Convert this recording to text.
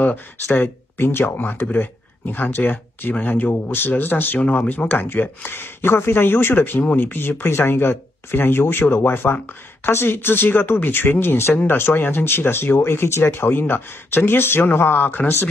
是在边角嘛，对不对？你看这样基本上就无视了，日常使用的话没什么感觉。一块非常优秀的屏幕，你必须配上一个非常优秀的外放。它是支持一个杜比全景声的双扬声器的，是由 AKG 来调音的。整体使用的话，可能视频。